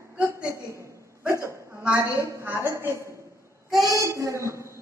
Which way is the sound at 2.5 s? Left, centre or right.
Right.